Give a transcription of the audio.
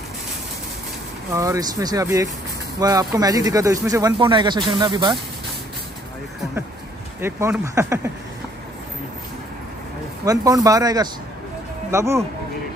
और इसमें से अभी एक वह आपको मैजिक दिखा दो, इसमें से 1 पाउंड आएगा शशांक ना अभी बाहर, 1 पाउंड, 1 पाउंड बाहर आएगा बाबू।